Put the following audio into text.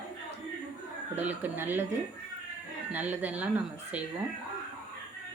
உடலுக்கு நல்லது, நல்லதெல்லாம் நம்ம செய்வோம்.